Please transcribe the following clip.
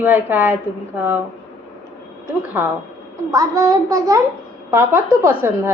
ভাই খায়, তুমি খাও, তুমি খাও। বাবা পছন্দ? पापा तो पसंद है।